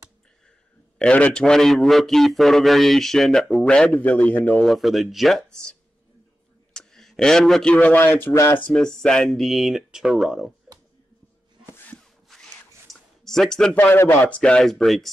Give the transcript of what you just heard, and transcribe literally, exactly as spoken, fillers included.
Out of twenty, rookie photo variation, red Ville Heinola for the Jets. And rookie Reliance Rasmus Sandin, Toronto. Sixth and final box, guys. Breaks.